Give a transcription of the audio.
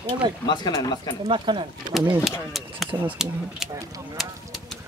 মাঝখানে মাঝখানে মাঝখানে। আমি আচ্ছা, মাঝখানে।